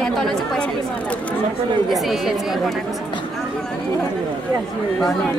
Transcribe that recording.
तल चाहिँ पैसा लिन्छ। यसरी चाहिँ बनाएको छ।